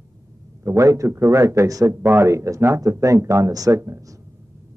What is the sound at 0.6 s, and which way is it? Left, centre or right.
Speech, right.